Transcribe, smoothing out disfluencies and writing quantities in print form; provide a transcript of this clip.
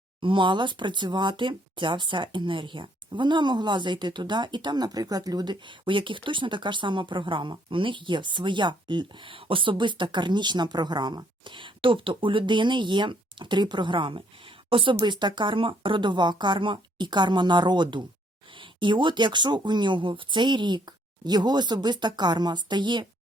мала спрацювати ця вся енергія. Вона могла зайти туди, і там, наприклад, люди, у яких точно така ж сама програма. У них є своя особиста кармічна програма. Тобто у людини є три програми: особиста карма, родова карма і карма народу. І от якщо у нього в цей рік його особиста карма стає